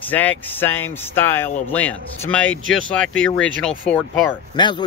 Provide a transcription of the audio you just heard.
Exact same style of lens. It's made just like the original Ford part. Now, as we